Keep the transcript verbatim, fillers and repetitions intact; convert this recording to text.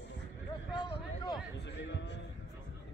Go, fella, let's go.